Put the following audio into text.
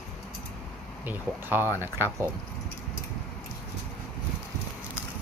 นี่ 6 ท่อนะครับผม